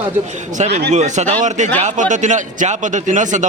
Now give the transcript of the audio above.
साहेब, सदावर्ते ज्या पद्धतीनं सदा.